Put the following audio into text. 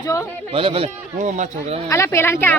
ભલે ભલે, હું મારા છોકરાને. અલા પેલા કે.